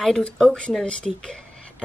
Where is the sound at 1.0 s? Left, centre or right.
Centre.